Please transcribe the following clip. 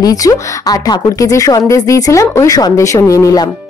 লিচু আর ঠাকুরকে যে সন্দেশ দিয়েছিলাম ওই সন্দেশও নিয়ে নিলাম।